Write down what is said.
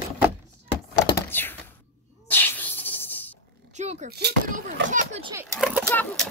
Joker, flip it over. Chocolate shake. Chocolate.